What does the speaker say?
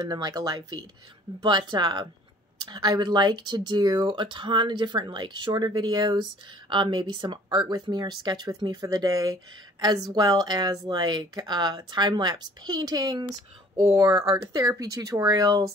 And then like a live feed. But I would like to do a ton of different like shorter videos, maybe some art with me or sketch with me for the day, as well as like time-lapse paintings or art therapy tutorials.